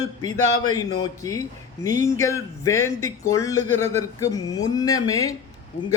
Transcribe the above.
பிதாவை நோக்கி நீங்கள் வேண்டிக் கொள்ளுகிறதற்கு முன்னமே.